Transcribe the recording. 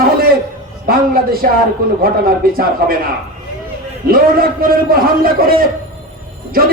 তাহলে বাংলাদেশে আর কোন ঘটনার বিচার হবে না। নুরুল হক নূরের উপর হামলা করে যদি।